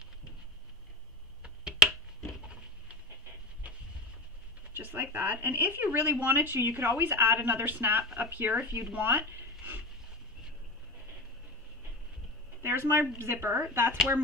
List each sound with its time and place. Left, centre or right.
1.4 s a sound: centre
4.7 s speech: right
12.6 s a woman's voice: right